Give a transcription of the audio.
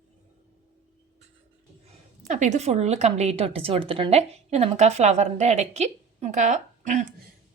അപ്പോൾ ഇത് full complete ഒട്ടിച്ച് കൊടുത്തിട്ടുണ്ട്. ഇനി നമുക്ക് ആ ഫ്ലവറിന്റെ ഇടയ്ക്ക് നമുക്ക് ആ